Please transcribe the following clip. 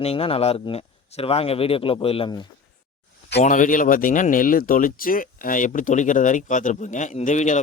பண்ணிங்கன்னா நல்லா இருக்குங்க. சரி வாங்க வீடியோக்குள்ளே போயிடலாமுங்க. போன வீடியோவில் பார்த்தீங்கன்னா நெல் தொளிச்சு எப்படி தொளிக்கிறது வரைக்கும் பார்த்துருப்போங்க. இந்த வீடியோவில்.